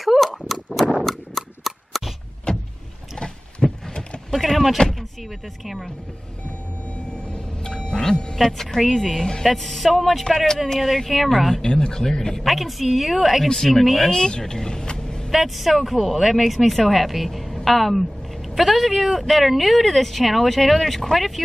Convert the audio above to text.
Cool. Look at how much I can see with this camera. Huh? That's crazy. That's so much better than the other camera. And the clarity. I can see you, I can see me. That's so cool. That makes me so happy. For those of you that are new to this channel, which I know there's quite a few